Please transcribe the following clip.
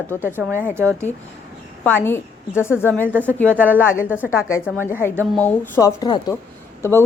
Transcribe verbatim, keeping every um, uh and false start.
त्याच्यामुळे ह्याच्यावरती पाणी जसं जमेल तसं किंवा त्याला लागेल तसं टाकायचं, म्हणजे हा एकदम मऊ सॉफ्ट राहतो. तर बघू.